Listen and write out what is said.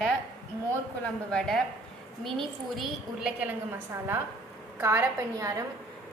மோர் குழம்பு வடை, மினி பூரி உருளைக்கிழங்கு மசாலா, கார பணியாரம்.